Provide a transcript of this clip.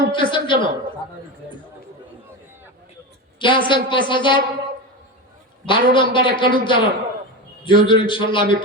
উঠতেছেন কেন? কে আছেন 5000? 12 নম্বর একটা লোক দাঁড়ান। যে হুজুর ইনশাল্লাহ আমি।